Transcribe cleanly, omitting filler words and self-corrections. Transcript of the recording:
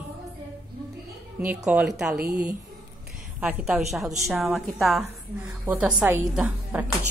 Nicole tá ali. Aqui tá o jarro do chão, aqui tá outra saída pra que.